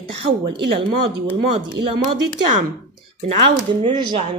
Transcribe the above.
يتحول إلى الماضي والماضي إلى ماضي تام. بنعاود نرجع.